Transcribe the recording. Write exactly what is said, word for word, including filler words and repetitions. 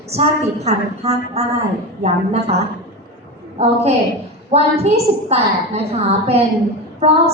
ชาติพันธุ์ภาคใต้ย้ำนะคะ โอเค วันที่ สิบแปด นะคะ เป็นรอบ